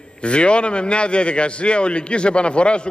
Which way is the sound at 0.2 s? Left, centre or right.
Left.